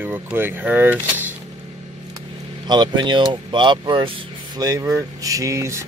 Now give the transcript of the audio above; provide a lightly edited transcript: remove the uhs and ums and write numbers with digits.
Real quick, Herr's jalapeno boppers flavored cheese.